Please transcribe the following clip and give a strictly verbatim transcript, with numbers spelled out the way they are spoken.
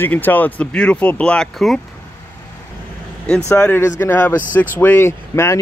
You can tell it's the beautiful black coupe. Inside it is gonna have a six-way manual.